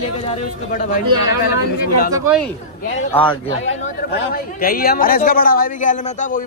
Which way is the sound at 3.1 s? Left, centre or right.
Centre.